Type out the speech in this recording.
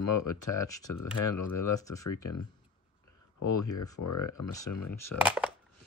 Remote attached to the handle. They left the freaking hole here for it, I'm assuming, so.